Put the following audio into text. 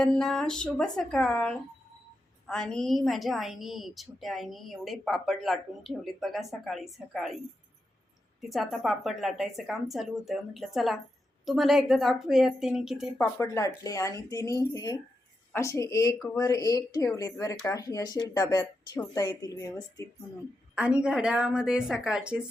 त्यांना शुभ सकाळ. आणि माझ्या आईनी, छोट्या आईनी एवढे पापड लाटून ठेवलेत बघा सकाळी सकाळी. तिचं आता पापड लाटायचं काम चालू होतं. म्हटलं चला तुम्हाला एकदा दाखवूयात तिने किती पापड लाटले. आणि तिने हे असे एक वर एक ठेवलेत बरं का, हे असे डब्यात ठेवता येतील व्यवस्थित म्हणून. आणि घड्याळामध्ये सकाळचे.